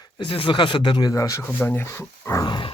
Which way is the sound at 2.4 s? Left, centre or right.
Left.